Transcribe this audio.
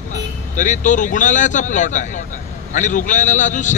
तरी तो रुग्णालयाचा प्लॉट आहे आणि रुग्णालयाला अजून.